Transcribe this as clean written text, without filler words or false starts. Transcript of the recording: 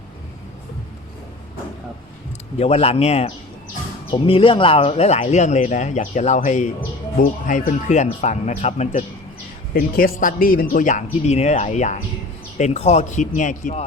ครับ เดี๋ยววันหลังเนี่ย ผมมีเรื่องราวหลาย ๆ เรื่องเลยนะ อยากจะเล่าให้บุ๊กให้เพื่อนๆฟังนะครับ มันจะ เป็น case study เป็นตัวอย่างที่ดีในหลายๆอย่าง เป็นข้อคิดแง่คิด